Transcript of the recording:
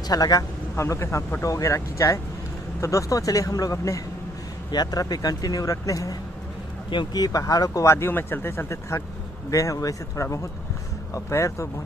अच्छा लगा, हम लोग के साथ फ़ोटो वगैरह खिंचाए। तो दोस्तों चलिए हम लोग अपने यात्रा पे कंटिन्यू रखते हैं, क्योंकि पहाड़ों को वादियों में चलते चलते थक गए हैं वैसे थोड़ा बहुत, और पैर तो बहुत।